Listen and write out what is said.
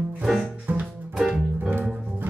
(no speech)